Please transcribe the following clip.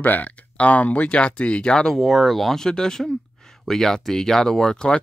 Back. We got the God of War Launch Edition. We got the God of War.